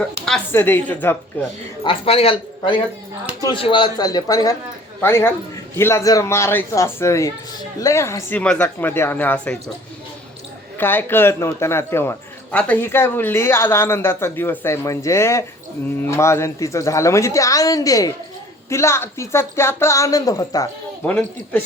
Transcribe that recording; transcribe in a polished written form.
असं द्यायचं झपक. असं पाणी घाल, पाणी घाल, तुळशी वाळत चालले, पाणी घाल, पाणी घाल. हिला जर मारायचं असं लय हसी मजाकमध्ये आम्ही असायचो, काय कळत नव्हतं ना तेव्हा. आता ही काय बोलली, आज आनंदाचा दिवस आहे, म्हणजे माझं आणि तिचं झालं म्हणजे ती आनंदी आहे, तिला तिचा त्यात आनंद होता म्हणून ती तशी.